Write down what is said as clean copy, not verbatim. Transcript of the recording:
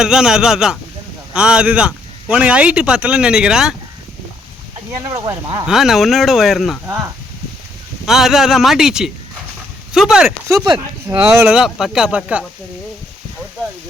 அதுதான் அதுதான் அதுதான். அதுதான். உனக்கு ஹைட்டு பத்தலன்னு நினைக்கிறேன். நீ என்ன விட உயரமா? நான் உன்னை விட உயரம் தான். அதான் அதான் மாட்டிக்கிச்சு. சூப்பர் சூப்பர், அவ்வளோதான், பக்கா பக்கா. ஒருத்தர். அவர் தான்.